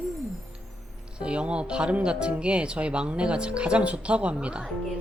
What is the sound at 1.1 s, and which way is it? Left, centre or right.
Speech, right.